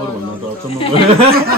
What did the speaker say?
भन्दा त अचम्म।